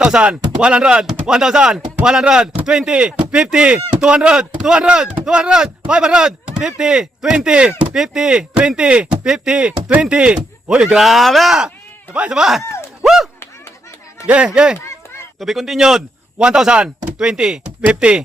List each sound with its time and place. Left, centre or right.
0.0 s speech: centre
13.0 s a sound: centre
14.3 s speech: centre